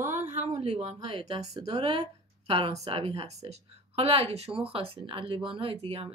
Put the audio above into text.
همون لیوان های دسته‌دار فرانسوی هستش. حالا اگه شما خواستین از لیوان های دیگه هم.